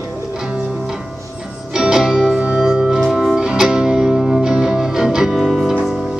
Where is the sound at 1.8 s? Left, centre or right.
Centre.